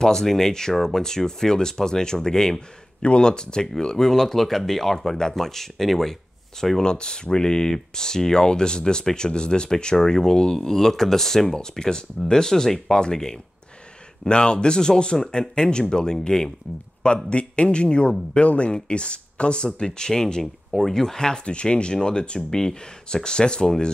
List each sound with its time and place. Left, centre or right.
0.0 s speech: centre
6.8 s speech: left
17.0 s speech: left
20.7 s speech: centre